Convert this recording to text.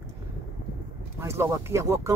Mas logo aqui a rua